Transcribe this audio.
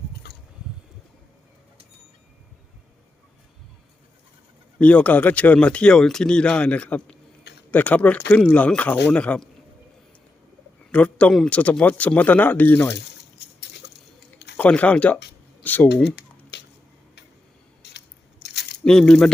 มีโอกาสก็เชิญมาเที่ยวที่นี่ได้นะครับ แต่ขับรถขึ้นหลังเขานะครับ รถต้องสมรรถนะดีหน่อย ค่อนข้างจะสูง นี่มีบัน